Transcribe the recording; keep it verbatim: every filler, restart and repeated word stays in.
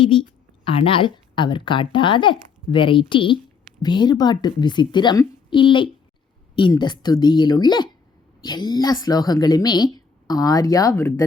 ஆனால் அவர் காட்டாத வெரைட்டி, வேறுபாட்டு விசித்திரம் இல்லை. இந்த ஸ்துதியிலுள்ள எல்லா ஸ்லோகங்களுமே ஆர்யா விருத்த.